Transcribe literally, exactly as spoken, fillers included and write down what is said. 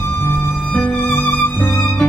(no speech)